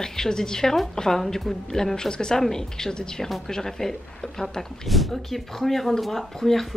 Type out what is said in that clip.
Quelque chose de différent. Enfin, du coup, la même chose que ça, mais quelque chose de différent que j'aurais fait. Enfin, t'as compris. Ok, premier endroit, première photo.